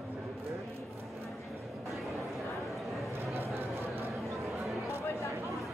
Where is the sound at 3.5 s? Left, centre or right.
Right.